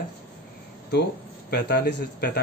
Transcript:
तो 45।